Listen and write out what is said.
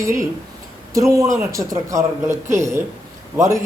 திருவோண நட்சத்திரக்காரர்களுக்கு வருகிற.